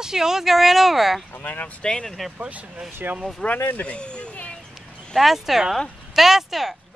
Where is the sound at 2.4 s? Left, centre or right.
Right.